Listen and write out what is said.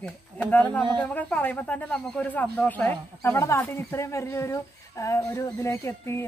എന്തായാലും നമുക്ക് പറയുമ്പോൾ തന്നെ നമുക്കൊരു സന്തോഷം, നമ്മുടെ നാട്ടിൽ ഇത്രയും വലിയൊരു ഒരു ഇതിലേക്ക് എത്തി.